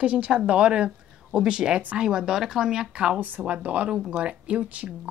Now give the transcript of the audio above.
Que a gente adora objetos. Ai, eu adoro aquela minha calça, eu adoro. Agora, eu te